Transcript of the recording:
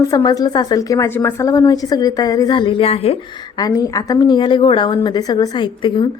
समजलंच असेल की माझी मसाला बनवायची सगळी तयारी झालेली आहे आणि आता मी निघाले गोडाऊनमध्ये सगळं साहित्य घेऊन.